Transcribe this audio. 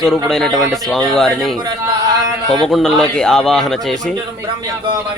స్వరూపుడైనటువంటి స్వామివారిని హోమకుండంలోకి ఆవాహన చేసి.